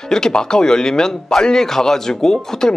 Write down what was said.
이렇게 마카오 열리면 빨리 가가지고 호텔.